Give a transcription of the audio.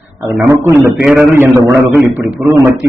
அது நமக்குள் இந்த பேரருள் என்ற உணர்வுகள் இப்படி புருவ மத்தி.